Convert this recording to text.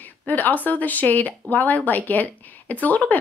But also the shade, while I like it, it's a little bit